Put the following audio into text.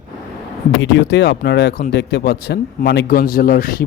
ভিডিওতে আপনারা এখন দেখতে পাচ্ছেন মানিকগঞ্জ জেলার।